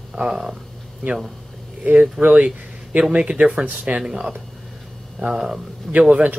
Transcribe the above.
You know, it'll make a difference standing up. You'll eventually